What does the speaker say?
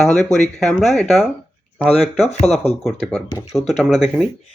তাহলে পরীক্ষায় আমরা এটা ভালো একটা ফলাফল করতে পারবো। তো উত্তরটা আমরা দেখে নিই।